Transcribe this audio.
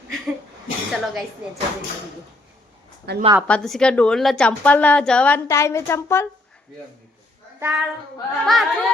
ચલો guys, nature જઈએ. અને મા આપા તો શીખર ડોલ ચંપલ જવાના ટાઈમે ચંપલ તાળ. બાથરૂમ.